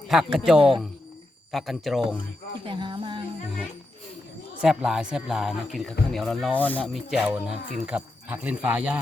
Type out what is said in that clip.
ผักกระจอง ผักกันจรง ที่ไปหามา นะฮะ แซ่บหลายแซ่บหลายนะกินกับข้าวเหนียวร้อนๆนะมีแจ่วนะกินกับผักลิ้นฟ้าย่าง